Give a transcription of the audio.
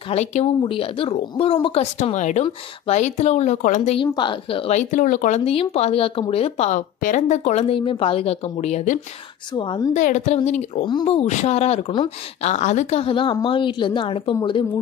கலைக்கவும் முடியாது. ரொம்ப ரொம்ப கஷ்டமாயிடும். வயிற்றுல உள்ள குழந்தையும் பாதுகாக்க முடியாது, பிறந்த குழந்தையுமே பாதுகாக்க முடியாது. ஸோ அந்த இடத்துல வந்து நீங்கள் ரொம்ப உஷாராக இருக்கணும். அதுக்காக தான் அம்மா வீட்டிலேருந்து அனுப்பும் பொழுதே